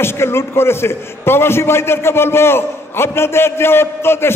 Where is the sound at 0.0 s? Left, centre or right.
Left.